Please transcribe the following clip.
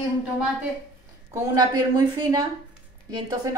Es un tomate con una piel muy fina y entonces.